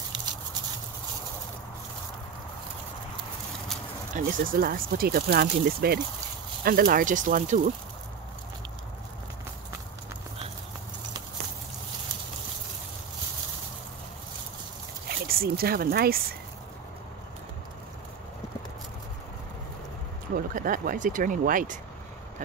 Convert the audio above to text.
And this is the last potato plant in this bed, and the largest one too. And it seemed to have a nice, oh, look at that. Why is it turning white?